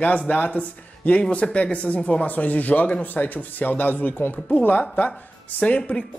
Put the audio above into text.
As datas, e aí você pega essas informações e joga no site oficial da Azul e compra por lá, tá? Sempre.